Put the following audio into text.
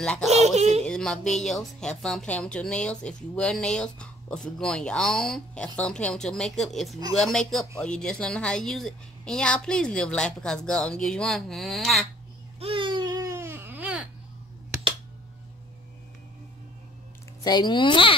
Like I always say in my videos, have fun playing with your nails if you wear nails, or if you're growing your own. Have fun playing with your makeup if you wear makeup or you just learn how to use it. And y'all, please live life because God only gives you one. Mwah. Say mwah.